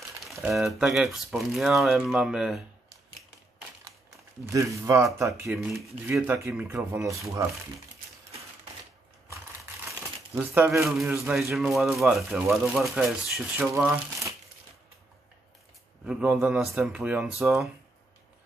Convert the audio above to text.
Tak jak wspomniałem, mamy dwie takie mikrofonosłuchawki. W zestawie również znajdziemy ładowarkę. Ładowarka jest sieciowa. Wygląda następująco.